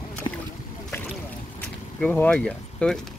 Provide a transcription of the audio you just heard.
阁欲欢喜啊，阁欲。